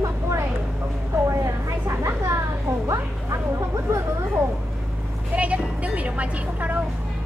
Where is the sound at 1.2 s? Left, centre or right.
Right.